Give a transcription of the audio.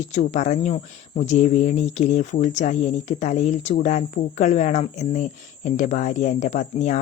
പറഞ്ഞു, മുജേ വേണി കിലെ ഫൂൽ ചാഹി, എനിക്ക് തലയിൽ ചൂടാൻ പൂക്കൾ വേണം എന്ന് എന്റെ ഭാര്യ, എന്റെ പത്നി.